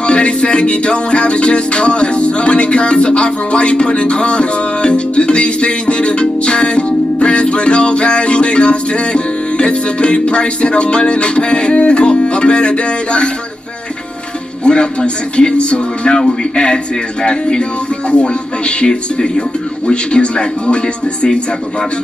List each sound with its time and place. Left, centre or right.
0.0 s music: left
14.6 s speech: left
18.0 s speech: left
18.9 s speech: left